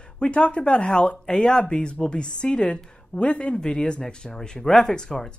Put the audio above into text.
We talked about how AIBs will be seeded with NVIDIA's next generation graphics cards.